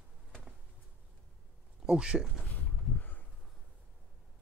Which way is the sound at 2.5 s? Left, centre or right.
Left.